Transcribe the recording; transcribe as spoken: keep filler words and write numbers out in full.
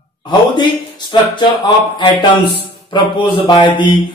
How the structure of atoms proposed by the.